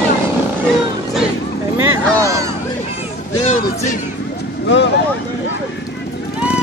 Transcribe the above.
Amen. Love, peace, unity, love.